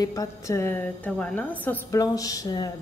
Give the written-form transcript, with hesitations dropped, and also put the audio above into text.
Les pâtes تاعنا sauce blanche.